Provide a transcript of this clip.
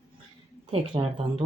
Tekrardan.